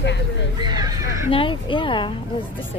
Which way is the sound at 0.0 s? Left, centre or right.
Left.